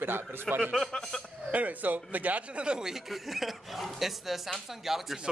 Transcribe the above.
At, but it's funny. Anyway, so the gadget of the week is the Samsung Galaxy Note.